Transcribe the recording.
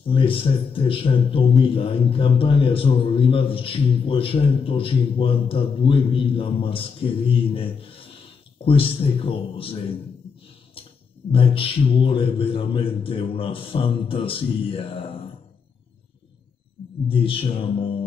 Le 700.000, in Campania sono arrivate 552.000 mascherine. Queste cose, beh, ci vuole veramente una fantasia, diciamo,